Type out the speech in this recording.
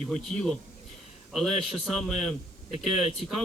Його тіло. Але що саме таке цікаве,